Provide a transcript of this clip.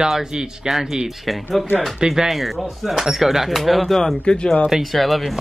Each, guaranteed. Just kidding. Okay. Big banger. We're all set. Let's go, Dr. Phil. All done. Good job. Thank you, sir. I love you.